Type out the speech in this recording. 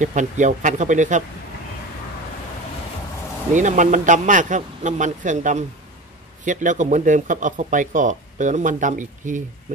พันเกลียวพันเข้าไปเลยครับ นี่น้ำมันมันดำมากครับน้ำมันเครื่องดำ เช็ดแล้วก็เหมือนเดิมครับเอาเข้าไปก็เติมน้ำมันดำอีกที